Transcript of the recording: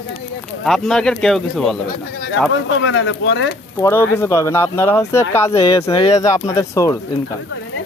আপনাকে কেউ কিছু বলবে না, পরেও কিছু করবে না। আপনারা হচ্ছে কাজে এসেছেন, এটা হচ্ছে আপনাদের সোর্স ইনকাম।